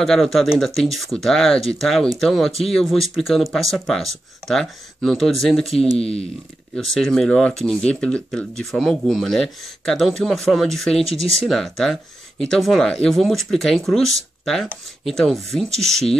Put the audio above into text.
A garotada ainda tem dificuldade e tal, então aqui eu vou explicando passo a passo, tá? Não estou dizendo que eu seja melhor que ninguém de forma alguma, né? Cada um tem uma forma diferente de ensinar, tá? Então vamos lá, eu vou multiplicar em cruz, tá? Então 20x.